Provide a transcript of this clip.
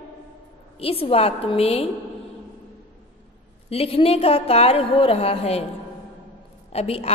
इस वाक्य में लिखने का कार्य हो रहा है। अभी।